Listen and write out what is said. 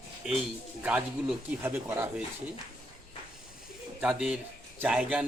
এই গাছগুলো কিভাবে করা হয়েছে, যাদের জায়গা।